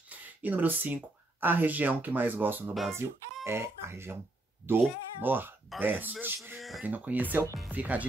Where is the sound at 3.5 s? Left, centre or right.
Right.